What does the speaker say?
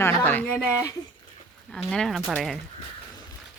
വേണം പറയാൻ. അങ്ങനെ വേണം പറയാൻ.